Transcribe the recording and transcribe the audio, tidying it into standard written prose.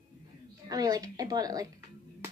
I mean, like, I bought it like